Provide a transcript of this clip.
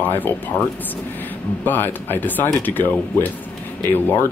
Parts, but I decided to go with a large